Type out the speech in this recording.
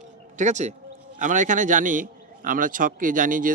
ঠিক আছে? আমরা এখানে জানি, আমরা ছককে জানি যে।